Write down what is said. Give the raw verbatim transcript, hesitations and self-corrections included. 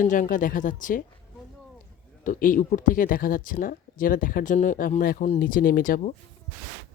কাঞ্চনজঙ্ঘা দেখা যাচ্ছে। তো এই উপর থেকে দেখা যাচ্ছে না, যেটা দেখার জন্য আমরা এখন নিচে নেমে যাব।